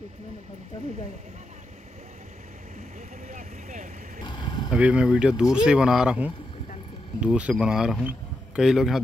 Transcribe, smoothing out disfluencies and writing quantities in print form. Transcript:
अभी मैं वीडियो दूर से ही बना रहा हूँ, दूर से बना रहा हूँ। कई लोग यहाँ।